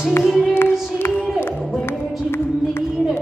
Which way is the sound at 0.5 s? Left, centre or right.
Left.